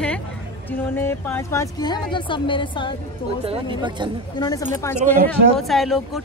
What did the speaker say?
हैं जिन्होंने 5-5 किए हैं, मतलब सब मेरे साथ दोस्त हैं जिन्होंने सबने 5 किए हैं। बहुत सारे लोग को।